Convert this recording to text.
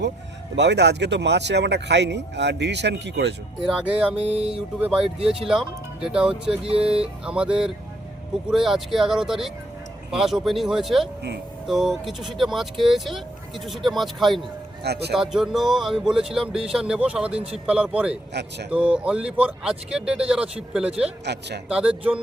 তো বাবিদা, আজকে তো মাছ সেরকম খাইনি, আর ডিসিশন কি করেছো? এর আগে আমি ইউটিউবে বাইট দিয়েছিলাম, যেটা হচ্ছে গিয়ে আমাদের পুকুরে আজকে 11 তারিখ পাস ওপেনিং হয়েছে। তো কিছু সিটে মাছ খেয়েছে, কিছু সিটে মাছ খায়নি। তো তার জন্য আমি বলেছিলাম ডিসিশন নেবো সারাদিন ছিপ ফেলার পরে। তো অনলি ফর আজকের ডেটে যারা ছিপ ফেলেছে তাদের জন্য।